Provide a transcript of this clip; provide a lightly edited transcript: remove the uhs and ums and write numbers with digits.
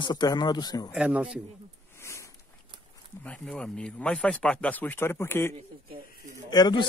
Essa terra não é do senhor? É não, senhor. Mas, meu amigo, mas faz parte da sua história porque era do